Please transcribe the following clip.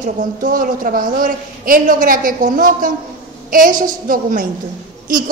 Con todos los trabajadores, es lograr que conozcan esos documentos. Y